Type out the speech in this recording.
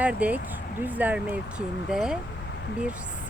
Erdek Düzler mevkiinde bir